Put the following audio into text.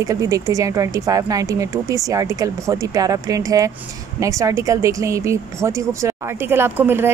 Article भी देखते जाएँ, 2590 में 2 पीस ये आर्टिकल बहुत ही प्यारा प्रिंट है। नेक्स्ट आर्टिकल देख लें, ये भी बहुत ही खूबसूरत आर्टिकल आपको मिल रहा है।